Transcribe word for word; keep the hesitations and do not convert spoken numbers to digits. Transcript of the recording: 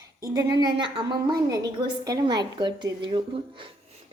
ಇದನ್ನು ನನ್ನ ಅಮ್ಮಮ್ಮ ನನಗೋಸ್ಕರ ಮಾಡಿಕೊಡ್ತಿದ್ರು.